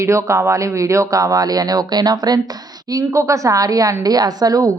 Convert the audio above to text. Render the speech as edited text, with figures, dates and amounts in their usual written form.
Video కావాలి, video కావాలి అని. ఓకేనా ఫ్రెండ్స్? ఇంకొక శారీ అండి, అసలు.